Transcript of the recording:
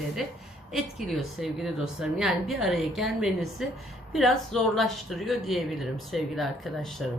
Etkiliyor sevgili dostlarım. Yani bir araya gelmenizi biraz zorlaştırıyor diyebilirim sevgili arkadaşlarım.